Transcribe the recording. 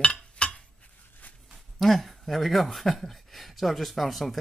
Yeah, there we go. So I've just found something.